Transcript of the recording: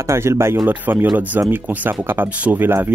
Pataje l bay yon lòt fanmi, yon lòt zanmi, konsa pou kapab sove lavi.